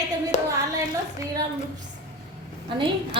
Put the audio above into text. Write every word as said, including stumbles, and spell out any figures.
అయితే మీరు ఆన్లైన్లో శ్రీరామ్ లుక్స్ అని.